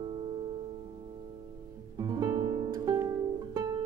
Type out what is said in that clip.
(no speech)